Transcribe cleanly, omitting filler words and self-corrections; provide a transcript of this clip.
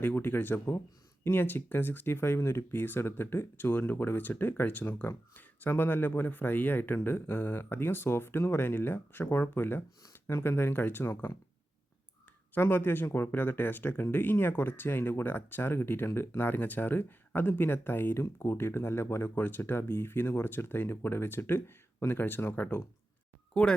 കൂട്ടി കഴിച്ചപ്പോൾ. ഇനി ആ ചിക്കൻ 65 എന്നൊരു പീസ് എടുത്തിട്ട് ചോറിന്റെ കൂടെ വെച്ചിട്ട് കഴിച്ച് നോക്കാം. സംഭവം നല്ലപോലെ ഫ്രൈ ആയിട്ടുണ്ട്. അധികം സോഫ്റ്റ് എന്ന് പറയാനില്ല, പക്ഷെ കുഴപ്പമില്ല. നമുക്കെന്തായാലും കഴിച്ച് നോക്കാം. സംഭവം അത്യാവശ്യം കുഴപ്പമില്ലാത്ത ടേസ്റ്റൊക്കെ ഉണ്ട്. ഇനി ആ കുറച്ച് അതിന്റെ കൂടെ അച്ചാർ കിട്ടിയിട്ടുണ്ട്, നാരങ്ങച്ചാറ്. അതും പിന്നെ തൈരും കൂട്ടിയിട്ട് നല്ലപോലെ കുഴച്ചിട്ട് ആ ബീഫിൽ നിന്ന് കുറച്ചെടുത്ത് അതിന്റെ കൂടെ വെച്ചിട്ട് ഒന്ന് കഴിച്ച് നോക്കാം കേട്ടോ. കൂടെ.